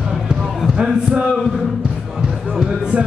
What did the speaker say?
And so,